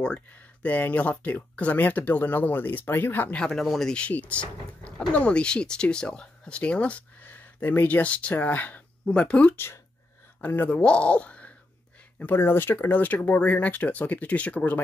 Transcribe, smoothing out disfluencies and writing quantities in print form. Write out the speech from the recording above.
Board, then you'll have to, because I may have to build another one of these. But I do happen to have another one of these sheets. I have another one of these sheets too, so stainless. They may just move my pooch on another wall and put another sticker board right here next to it. So I'll keep the two sticker boards on my